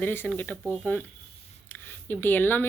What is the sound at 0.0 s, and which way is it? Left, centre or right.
Speech, left.